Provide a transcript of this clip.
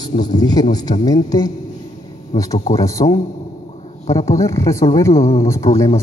Nos dirige nuestra mente, nuestro corazón, para poder resolver los problemas.